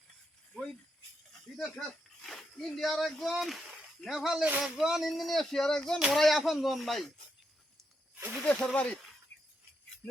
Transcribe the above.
ওই বিদেশের ইন্ডিয়ার একজন, নেপালের একজন, ইন্দোনেশিয়ার একজন, ওরাই আপন জন ভাই এই বিদেশের বাড়ি।